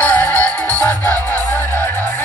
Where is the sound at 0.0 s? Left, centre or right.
Left.